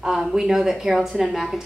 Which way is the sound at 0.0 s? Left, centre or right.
Centre.